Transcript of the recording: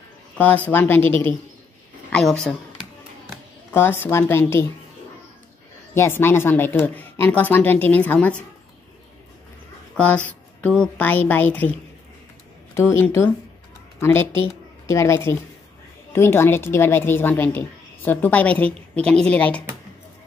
Cos 120 degree. I hope so. Cos 120. Yes, minus 1 by 2. And cos 120 means how much? Cos 2 pi by 3. 2 into 180 divided by 3. 2 into 180 divided by 3 is 120. So 2 pi by 3 we can easily write.